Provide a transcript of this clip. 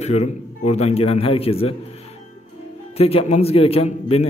Yapıyorum oradan gelen herkese. Tek yapmanız gereken beni